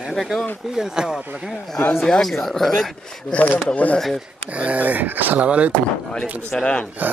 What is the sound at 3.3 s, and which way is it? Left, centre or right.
Speech, left.